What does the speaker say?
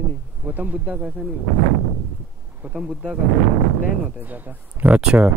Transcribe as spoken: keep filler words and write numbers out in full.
नहीं, गौतम बुद्धा का ऐसा नहीं होता। गौतम बुद्धा का जो प्लेन होता है ज़्यादा। अच्छा।